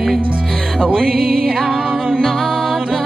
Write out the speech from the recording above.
We are not.